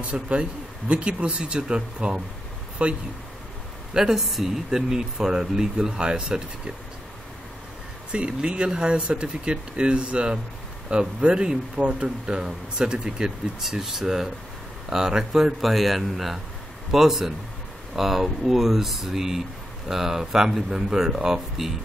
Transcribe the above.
Sponsored by wikiprocedure.com for you. Let us see the need for a legal hire certificate. See, legal hire certificate is a very important certificate which is required by an person who is the family member of the